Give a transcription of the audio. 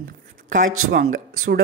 காய்ச்சுவாங்க. சுட.